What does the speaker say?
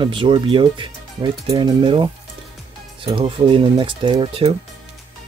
Absorb yolk right there in the middle. So hopefully in the next day or two.